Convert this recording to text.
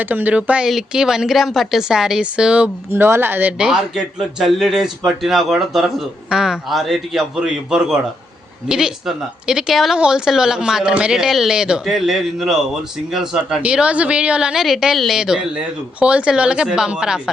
9 రూపాయలకి 1 గ్రామ్ పట్టు శారీస్ డోలా అదే. మార్కెట్ లో జల్లెడేసి పట్టినా కూడా దొరకదు. ఆ రేటుకి ఎవ్వరు ఇవ్వరు కూడా. నేను ఇస్తున్నా. ఇది కేవలం హోల్సేల్ వాళ్ళకి మాత్రమే, రిటైల్ లేదు. రిటైల్ లేదు ఇందులో, only single shirt అంటే. ఈ రోజు వీడియోలోనే రిటైల్ లేదు. రిటైల్ లేదు. హోల్సేల్ వాళ్ళకి బంపర్ ఆఫర్.